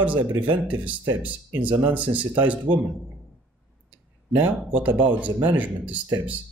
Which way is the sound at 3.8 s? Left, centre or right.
Right.